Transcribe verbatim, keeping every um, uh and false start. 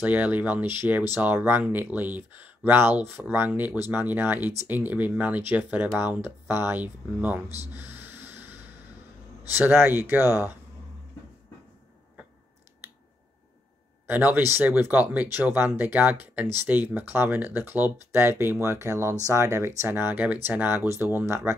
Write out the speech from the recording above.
Earlier on this year, we saw Rangnick leave. Ralf Rangnick was Man United's interim manager for around five months. So there you go. And obviously we've got Mitchell van der Gaag and Steve McClaren at the club. They've been working alongside Erik ten Hag. Erik ten Hag was the one that